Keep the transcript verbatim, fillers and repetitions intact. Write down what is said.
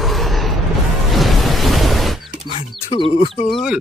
Mantul.